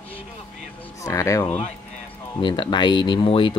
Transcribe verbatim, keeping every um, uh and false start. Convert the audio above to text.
ស្អាតទេបងប្អូនមានតែដៃនេះមួយ។